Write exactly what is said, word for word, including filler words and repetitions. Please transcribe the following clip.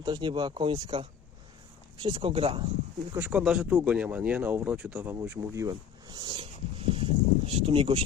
Też nie była końska. Wszystko gra. Tylko szkoda, że tu go nie ma, nie? Na owrociu to wam już mówiłem. Że tu niego.